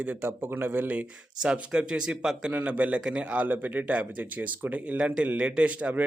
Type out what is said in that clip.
తప్పకుండా వెళ్ళి సబ్స్క్రైబ్ చేసి పక్కనున్న బెల్ ఐకాన్ని ఆల్లో పెట్టి ట్యాప్ అయితే చేసుకోండి. ఇలాంటి లేటెస్ట్ అప్డేట్.